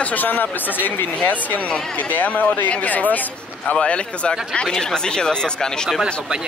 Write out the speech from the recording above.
Ich das verstanden habe, ist das irgendwie ein Häschen und Gedärme oder irgendwie sowas. Aber ehrlich gesagt bin ich mir sicher, dass das gar nicht stimmt.